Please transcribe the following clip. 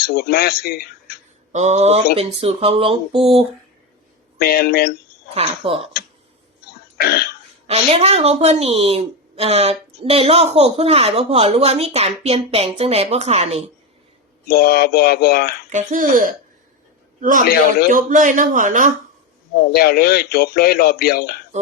สูตรมาซื่อ อ๋อ เป็นสูตรของหลวงปู่ แม่นแม่น ค่ะพ่อ แนวทางของเพิ่นนี่ได้รอโค้งสุดท้ายบ่พ่อ หรือว่ามีการเปลี่ยนแปลงจังใดบ่ค่ะนี่ บ่ บ่ บ่ ก็คือรอบเดียว แล้วเลย จบเลยเนาะพ่อเนาะ แล้วเลย จบเลยรอบเดียว โอ